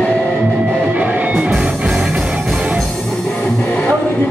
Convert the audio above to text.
I don't think you